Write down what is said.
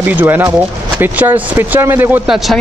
भी जो है ना वो पिक्चर में देखो इतना अच्छा नहीं।